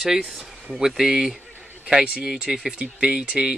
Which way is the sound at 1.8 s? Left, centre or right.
Centre.